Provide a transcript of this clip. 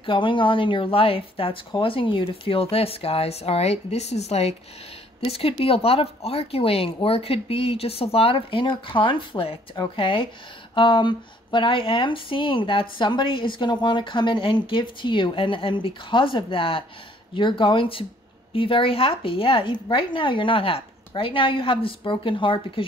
Going on in your life that's causing you to feel this, guys, all right? This is like, this could be a lot of arguing, or it could be just a lot of inner conflict, okay? But I am seeing that somebody is going to want to come in and give to you. And because of that, you're going to be very happy. Yeah, right now you're not happy. Right now you have this broken heart because